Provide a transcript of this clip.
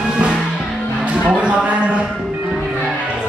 เอาไว้คราวหน้าได้ไหม